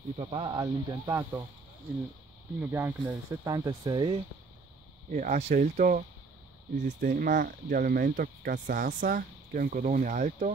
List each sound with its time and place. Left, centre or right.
0.1 s speech: right
2.6 s speech: centre
5.1 s speech: right